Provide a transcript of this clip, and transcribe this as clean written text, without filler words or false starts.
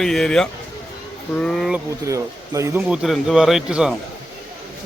ഈ area full പൂത്തിരികൾ. ഇതും പൂത്തിരി, ഇത് വെറൈറ്റി സാധനം.